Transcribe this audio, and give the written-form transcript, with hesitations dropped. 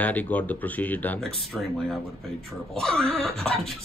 Glad you got the procedure done? Extremely. I would have paid triple.